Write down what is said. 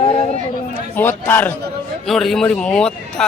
36. ನೋಡ್ರಿ, ಈ ಮರಿ 36.